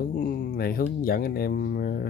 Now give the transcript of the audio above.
Này hướng dẫn anh em.